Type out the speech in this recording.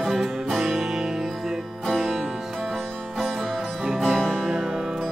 Leave the crease. You never know.